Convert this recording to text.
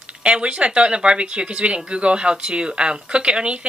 And we're just going to throw it in the barbecue because we didn't Google how to cook it or anything.